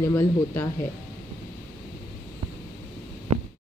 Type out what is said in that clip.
Animal होता है।